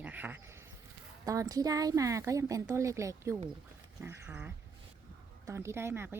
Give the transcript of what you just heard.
นะคะ ตอนที่ได้มาก็ยังเป็นต้นเล็กๆอยู่นะคะ ตอนที่ได้มาก็